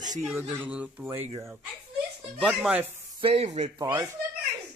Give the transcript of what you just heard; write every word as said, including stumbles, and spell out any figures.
See, look, there's a little playground. But my favorite part.